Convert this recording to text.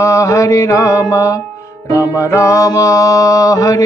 Hare Rama Rama Rama Hare.